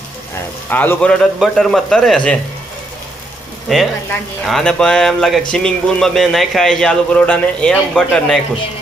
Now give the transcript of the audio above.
આલુ પરોઠા તો બટરમાં તરે છે, હે? આને પણ એમ લાગે સ્વિમિંગ પુલમાં બે નાખ્યા છે આલુ પરોઠાને, એમ બટર નાખ્યું છે.